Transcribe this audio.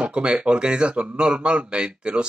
Come è organizzato normalmente lo